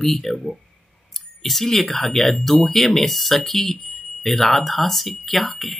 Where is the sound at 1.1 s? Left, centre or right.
Centre.